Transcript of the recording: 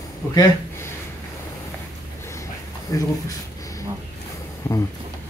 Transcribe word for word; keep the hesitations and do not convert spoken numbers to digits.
Ok? Et je repousse. Hmm.